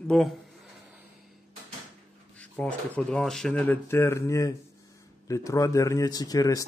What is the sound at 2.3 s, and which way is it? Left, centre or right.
Speech, centre.